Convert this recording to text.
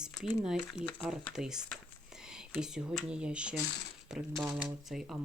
Спіна і Артист. І сьогодні я ще придбала оцей.